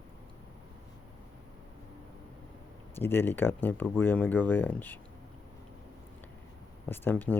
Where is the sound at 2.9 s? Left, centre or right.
Centre.